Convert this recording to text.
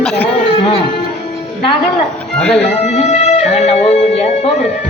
ಆಗಲ್ಲ. ಆಗಲ್ಲ. ಹಂಗಾರೆ ನಾ ಹೋಗ್ಬಿಡ್ಲ್ಯಾ? ಹೋಗ್ರಿ.